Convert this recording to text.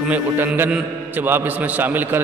में उटंगन जब आप इसमें शामिल कर